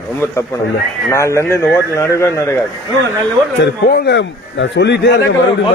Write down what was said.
ரொம்ப தப்பு. நாளைல இருந்து இந்த ஹோட்டல் நடக்கவே நடக்காது. சரி போங்க, நான் சொல்லிட்டே இருக்கேன் மறுபடியும்.